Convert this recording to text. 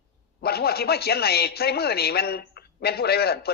บัดงวดที่มาเขียนให้ใส่มือนี่แม่นผู้ใดว่าซั่น